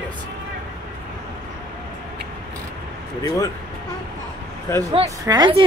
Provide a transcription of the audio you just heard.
What do you want? Presents. Presents.